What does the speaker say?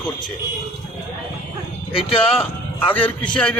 করছে। এটা আগের কৃষি আইন।